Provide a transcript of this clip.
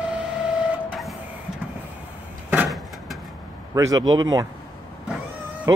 Raise it up a little bit more. Oh.